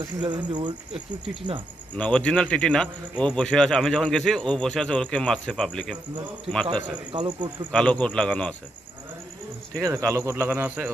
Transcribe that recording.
একটু টিটি না? না, অরিজিনাল টিটি না। ও বসে আছে, আমি যখন গেছি ও বসে আছে, ওকে মারছে পাবলিকে, মারতেছে। কালো কোট। কালো কোট লাগানো আছে, ঠিক আছে, কালো কোট লাগানো আছে।